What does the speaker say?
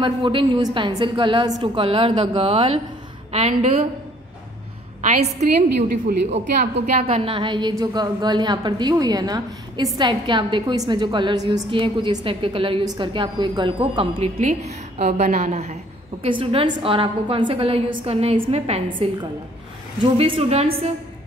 Number 14, use pencil colours to colour the girl and ice cream beautifully. Okay, आपको क्या करना है, ये जो गर्ल यहाँ पर दी हुई है ना, इस टाइप के आप देखो इसमें जो कलर्स यूज़ किए हैं कुछ इस टाइप के कलर यूज़ करके आपको एक गर्ल को कम्प्लीटली बनाना है। ओके स्टूडेंट्स, और आपको कौन से कलर यूज़ करना है इसमें, पेंसिल कलर। जो भी स्टूडेंट्स।